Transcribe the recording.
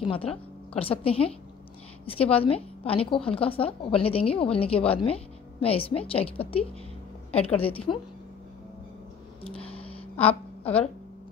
की मात्रा कर सकते हैं। इसके बाद में पानी को हल्का सा उबलने देंगे। उबलने के बाद में मैं इसमें चाय की पत्ती ऐड कर देती हूँ। आप अगर